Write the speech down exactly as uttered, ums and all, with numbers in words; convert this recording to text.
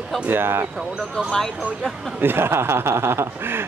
Không Dạ. Số đâu, cầu may thôi chứ. Dạ.